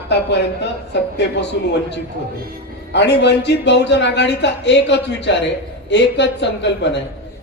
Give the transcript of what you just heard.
आतापर्यंत सत्तेपासून वंचित होते आणि वंचित बहुजन आघाडीचा एकच विचार आहे, एकच संकल्पना आहे.